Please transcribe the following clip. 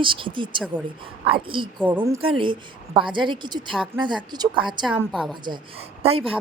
খেতে ইচ্ছা করে। আর এই গরমকালে বাজারে কিছু থাক না থাক, কিছু কাঁচা আম পাওয়া যায়, তাই।